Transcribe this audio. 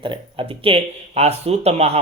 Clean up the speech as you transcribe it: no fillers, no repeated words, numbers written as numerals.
ಅದಕ್ಕೆ ಆ ಸೂತ ಮಹಾ.